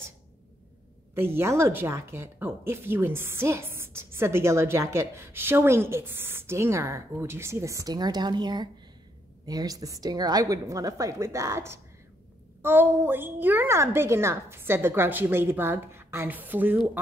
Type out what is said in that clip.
The yellow jacket, oh, if you insist, said the yellow jacket, showing its stinger. Oh, do you see the stinger down here? There's the stinger. I wouldn't want to fight with that. Oh, you're not big enough, said the grouchy ladybug, and flew